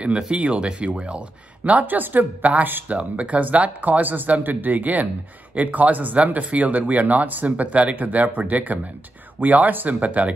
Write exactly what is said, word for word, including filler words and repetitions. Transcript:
In the field, if you will. Not just to bash them, because that causes them to dig in. It causes them to feel that we are not sympathetic to their predicament. We are sympathetic.